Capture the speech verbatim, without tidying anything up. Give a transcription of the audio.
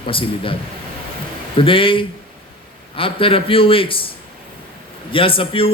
Pasilidad. Today, after a few weeks, just a few